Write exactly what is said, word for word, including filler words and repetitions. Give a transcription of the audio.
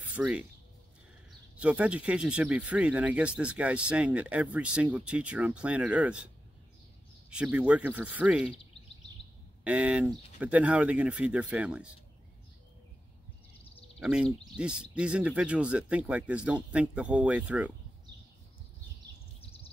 Free. So if education should be free, then I guess this guy's saying that every single teacher on planet Earth should be working for free, and but then how are they gonna feed their families? I mean, these, these individuals that think like this don't think the whole way through.